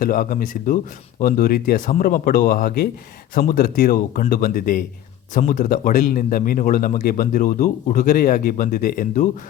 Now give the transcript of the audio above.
ಆಗಮಿಸಿದ್ದು ಒಂದು ರೀತಿಯ ಸಂಭ್ರಮ ಪಡುವ ಹಾಗೆ ಸಮುದ್ರ ತೀರವು ಕಂಡುಬಂದಿದೆ. ಸಮುದ್ರದ ಒಡಲಿನಿಂದ ಮೀನುಗಳು ನಮಗೆ ಬಂದಿರುವುದು ಉಡುಗೊರೆಯಾಗಿ ಬಂದಿದೆ ಎಂದು.